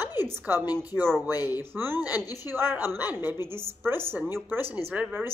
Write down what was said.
It's coming your way. And if you are a man, maybe this person, new person, is very, very